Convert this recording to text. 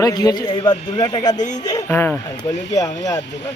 কি হয়েছে? এইবার 200 টাকা দিয়েছে। হ্যাঁ। আর বলে কি আমি আর দোকান।